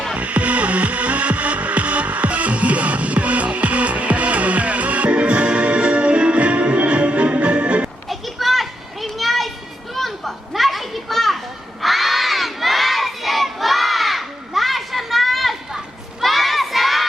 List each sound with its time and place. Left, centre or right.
0.2 s music: right
8.1 s children playing: centre
11.8 s crowd: centre